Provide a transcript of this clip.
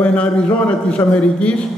Εν Αριζόνα της Αμερικής.